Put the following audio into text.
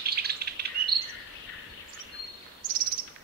(no speech)